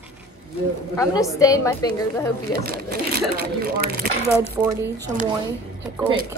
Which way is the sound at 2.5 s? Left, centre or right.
Right.